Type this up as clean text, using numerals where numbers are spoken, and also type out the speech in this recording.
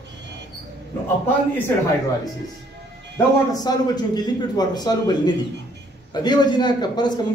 نو upon acid hydrolysis دا water soluble، چونکې lipid water soluble نه دي، په دې وجې نه که فرض.